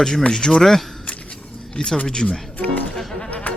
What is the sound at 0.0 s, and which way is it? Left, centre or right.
Speech, centre.